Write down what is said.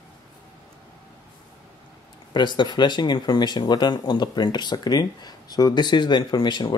Press the flashing information button on the printer screen. So this is the information.